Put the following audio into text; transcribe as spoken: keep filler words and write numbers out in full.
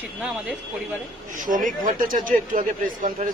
না আমাদের পরিবারে। শমীক ভট্টাচার্য একটু আগে প্রেস কনফারেন্স।